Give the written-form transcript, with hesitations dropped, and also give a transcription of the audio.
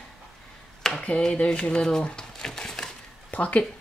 Okay, there's your little pocket.